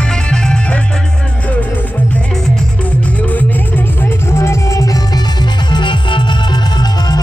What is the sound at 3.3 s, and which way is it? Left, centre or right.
Music, left.